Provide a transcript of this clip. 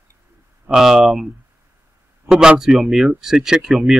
Go back to your mail, say check your mail.